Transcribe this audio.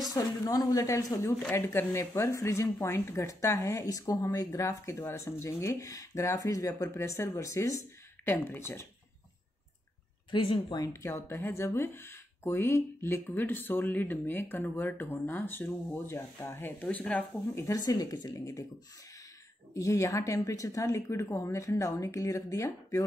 Non volatile solute add करने पर freezing point घटता है। इसको हम एक ग्राफ के द्वारा समझेंगे। Graph is vapour pressure versus temperature. Freezing point क्या होता है? जब कोई लिक्विड सॉलिड में कन्वर्ट होना शुरू हो जाता है। तो इस ग्राफ को हम इधर से लेके चलेंगे। देखो, ये यहाँ टेम्परेचर था, लिक्विड को हमने ठंडा होने के लिए रख दिया, प्योर।